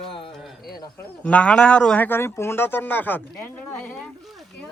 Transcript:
નહાણે હારું હે કરી પૂંડા તો નાખાત.